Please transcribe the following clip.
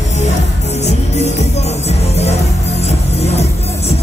즐기는 이거.